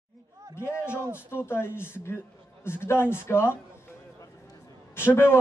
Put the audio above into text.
Bieżąc tutaj z Gdańska, przybyła.